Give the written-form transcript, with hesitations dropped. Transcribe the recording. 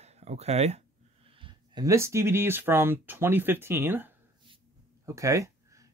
Okay. And this DVD is from 2015. Okay.